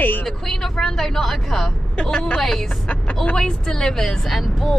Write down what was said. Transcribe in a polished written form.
The queen of Randonautica always, always delivers and bought